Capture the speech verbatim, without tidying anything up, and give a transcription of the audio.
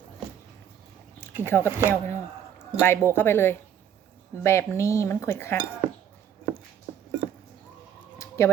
กินข้าวกับแก้วพี่น้องใบโบกเข้าไปเลย แบบนี้มันค่อยคัก